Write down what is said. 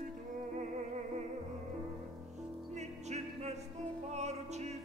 Mi ci mesto.